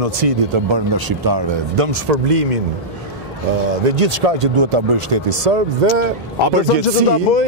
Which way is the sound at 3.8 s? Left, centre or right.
Right.